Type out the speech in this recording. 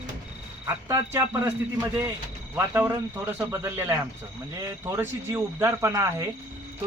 आत्ताच्या परिस्थितीमध्ये वातावरण थोडंसं बदललेलं आहे आमचं, म्हणजे थोडीशी जी उबदारपणा आहे तो.